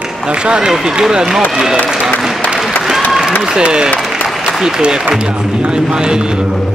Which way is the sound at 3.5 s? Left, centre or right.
Right.